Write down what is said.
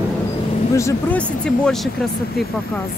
Вы же просите больше красоты показывать.